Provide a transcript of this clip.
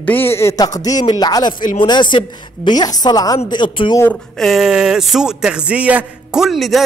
بتقديم العلف المناسب، بيحصل عند الطيور سوء تغذية. كل ده.